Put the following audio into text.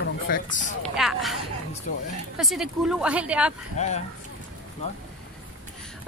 Nogle facts. Ja. Historie. Prøv at se det guldur helt deroppe. Ja, ja. Flot.